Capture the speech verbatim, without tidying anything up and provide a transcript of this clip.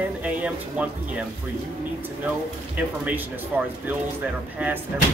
ten A M to one P M for you need to know information as far as bills that are passed and everything.